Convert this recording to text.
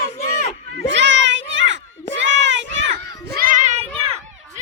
Женя! Женя! Женя!